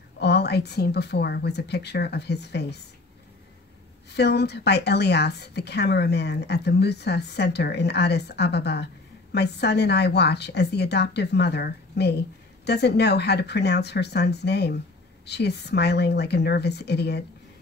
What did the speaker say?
All I'd seen before was a picture of his face. Filmed by Elias, the cameraman at the Musa Center in Addis Ababa, my son and I watch as the adoptive mother, me, doesn't know how to pronounce her son's name. She is smiling like a nervous idiot.